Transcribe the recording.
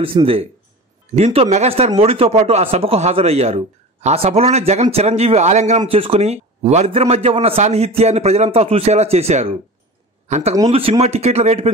తెలిసిందే. దీంతో మెగాస్టార్ మోడీతో పాటు ఆ సభకు హాజరయ్యారు. ఆ సభలోనే జగన్ చిరంజీవి ఆలింగనం చేసుకుని వారిద్దరి మధ్య ఉన్న సాన్నిహిత్యాన్ని ప్రజలంతా చూసేలా చేశారు. అంతకుముందు సినిమా టికెట్ల రేటు.